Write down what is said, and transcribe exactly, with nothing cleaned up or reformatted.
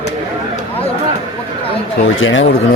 ചോദിച്ചാനാ കൊടുക്കണ.